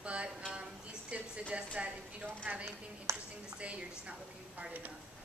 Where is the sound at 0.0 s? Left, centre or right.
Right.